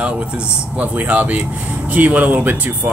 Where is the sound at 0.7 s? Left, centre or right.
Right.